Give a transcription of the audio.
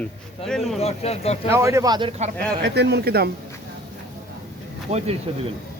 না, ওইটা বাদের খারাপ। এই 3 মন কি দাম? 3500 দিবেন।